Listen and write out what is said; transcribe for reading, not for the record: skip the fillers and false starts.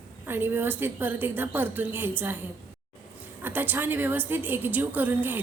आणि व्यवस्थित परत एकदा परतून घ्यायचं आहे. आता छान व्यवस्थित एकजीव करून घ्यायचं.